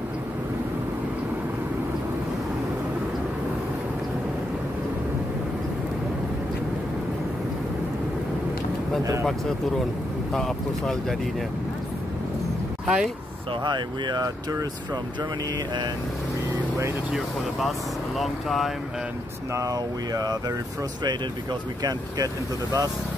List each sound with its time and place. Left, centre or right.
10.3 s speech: centre
12.8 s speech: centre
13.7 s speech: right
17.1 s speech: centre
19.5 s speech: right
21.8 s speech: right